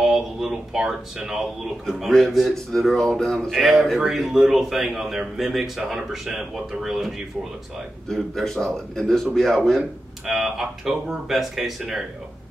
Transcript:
All the little parts and all the little components. The rivets that are all down the side. Every little thing on there mimics 100% what the real MG4 looks like. Dude, they're solid. And this will be out when? October, best case scenario.